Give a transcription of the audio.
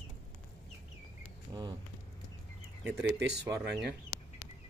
Ini tritis warnanya.